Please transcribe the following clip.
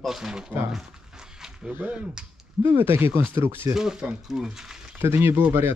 Pasem dookoła. Tak. Był. Były takie konstrukcje. Co tam, kur... Wtedy nie było wariatów.